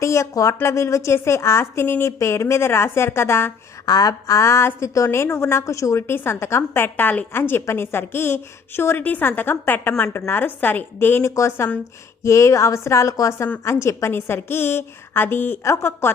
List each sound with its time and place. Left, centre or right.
0.0 s a woman's voice: left
3.8 s a woman's voice: left
11.2 s a woman's voice: left